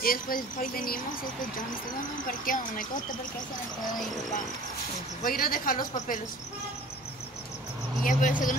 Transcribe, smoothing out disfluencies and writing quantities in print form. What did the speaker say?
Y después venimos y después John dice, ¿dónde me parqueo? I'm like, oh, te parqueas en el pedo de mi papá. Voy a ir a dejar los papeles. Y ya, pero según.